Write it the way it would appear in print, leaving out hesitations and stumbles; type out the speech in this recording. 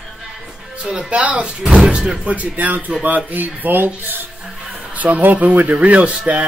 So the ballast resistor puts it down to about 8 volts. So I'm hoping with the rheostat